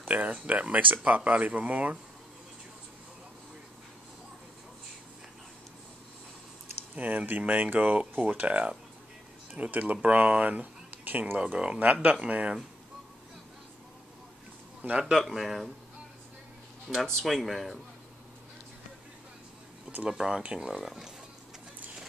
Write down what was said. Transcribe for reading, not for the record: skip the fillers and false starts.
There, that makes it pop out even more. And the mango pull tab with the LeBron King logo. Not Duckman. Not Duckman. Not Swingman. But the LeBron King logo.